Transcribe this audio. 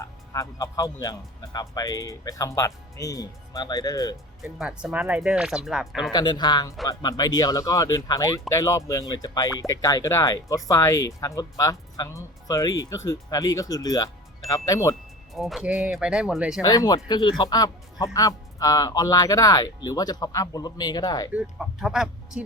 พาคุณท็อปเข้าเมืองนะครับ ไปทำบัตรนี่ Smart Rider เป็นบัตร Smart Rider สำหรับ สำหรับการเดินทางบัตรใบเดียวแล้วก็เดินทางได้รอบเมืองเลยจะไปไกลๆก็ได้ รถไฟทั้งรถบัสทั้งเฟอร์รี่ก็คือเฟอร์รี่ก็คือเรือนะครับได้หมด โอเค ไปได้หมดเลยใช่ไหม ได้หมดก็คือ top up ออนไลน์ก็ได้ หรือว่าจะ top up บนรถเมล์ก็ได้ คือ top up ที่